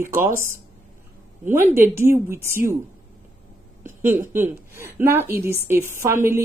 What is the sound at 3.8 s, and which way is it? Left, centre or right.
A woman's voice, centre.